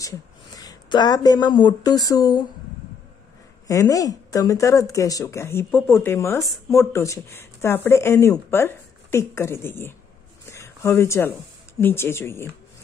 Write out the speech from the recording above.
છે. તો આ બેમાં મોટું શું? હે ને? તમે તરત કહેશો કે આ હિપોપોટેમસ મોટો છે, તો આપણે એની ઉપર ટીક કરી દઈએ. હવે ચલો નીચે જોઈએ.